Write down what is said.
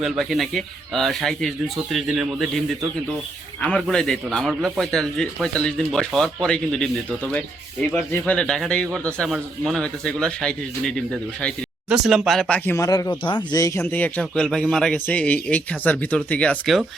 কোয়েল পাখি নাকি 37 দিন 36 দিনের মধ্যে ডিম দিত, কিন্তু আমারগুলাই দিত না। আমারগুলো 45 দিন বয়স হওয়ার পরেই কিন্তু ডিম দিত। তবে এইবার যে ফেলে ডাকাডাকি করতেছে, আমার মনে হইতেছে এগুলো 37 দিনে ডিম দিয়ে দেবো। 37 বলছিলাম পাখি মারার কথা, যে এইখান থেকে একটা কোয়েল পাখি মারা গেছে এই খাঁচার ভিতর থেকে আজকেও।